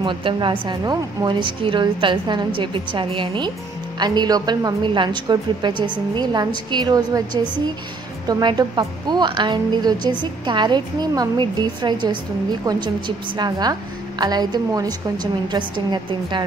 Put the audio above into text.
మొత్తం రాశాను. మోనిష్కి ఈరోజు తలస్నానం చేయించాలి అని. అండ్ ఈ లోపల మమ్మీ లంచ్ కూడా ప్రిపేర్ చేసింది. లంచ్కి ఈరోజు వచ్చేసి టొమాటో పప్పు అండ్ ఇది వచ్చేసి క్యారెట్ని mummy deep fry చేస్తుంది కొంచెం చిప్స్ లాగా. అలా అయితే మోనిష్ కొంచెం ఇంట్రెస్టింగ్గా తింటాడు.